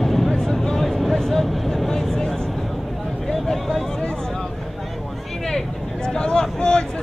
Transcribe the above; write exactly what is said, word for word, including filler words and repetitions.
Press up, guys, press up, in their faces. Get in their faces. Let's go up, boys.